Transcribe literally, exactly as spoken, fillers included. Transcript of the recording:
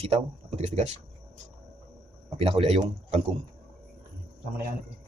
Sitaw at matigas-tigas. Ang pinakahuli ay yung kangkong. Tama na yan.